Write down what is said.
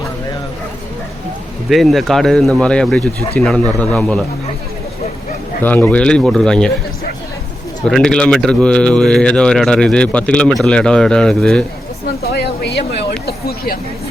அப்படியே இந்த காடு இந்த மலையை அப்படியே சுற்றி சுற்றி நடந்து வர்றது தான் போல். அங்கே போய் எழுதி போட்டிருக்காங்க. ஒரு 2 கிலோமீட்டருக்கு ஏதோ ஒரு இடம் இருக்குது, 10 கிலோமீட்டரில் இடம் இருக்குது. Dass man da ja eher mal alter Burg her.